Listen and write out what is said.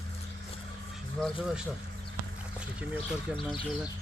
Şimdi arkadaşlar, çekim yaparken ben şöyle.